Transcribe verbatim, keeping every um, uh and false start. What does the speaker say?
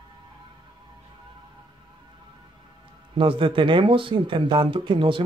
Nos detenemos intentando que no se